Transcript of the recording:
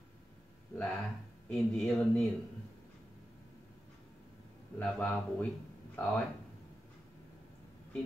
Là in the evening, là vào buổi tối.